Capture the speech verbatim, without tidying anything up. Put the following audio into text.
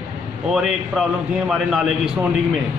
और एक प्रॉब्लम थी हमारे नाले की सराउंडिंग में।